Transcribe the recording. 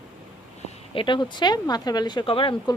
এটা হচ্ছে মাথার বালিশের কভার। আমি কোল।